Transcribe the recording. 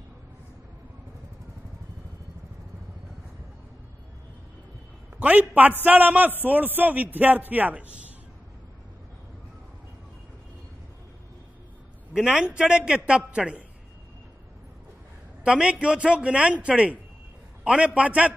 કઈ પાઠશાળામાં 1600 વિદ્યાર્થી આવે છે? જ્ઞાન ચડે કે તપ ચડે? તમે કહો છો જ્ઞાન ચડે અને પાછા.